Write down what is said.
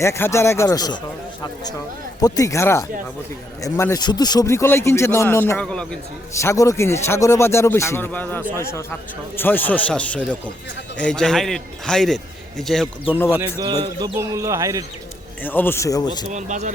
1000 1100 700 প্রতি ঘাড়া। মানে শুধু সবরি কলাই কিনছেন না অন্য অন্য? সাগরও কিনছি। সাগরও কিনছে, সাগরের বাজারও বেশি। সাগর বাজার 600 700। 600 700 এরকম। এই যাই হোক, high rate. High rate. এই যাই হোক, ধন্যবাদ। দ্রব্যমূল্য হাই রেট। অবশ্যই অবশ্যই। বর্তমান বাজার।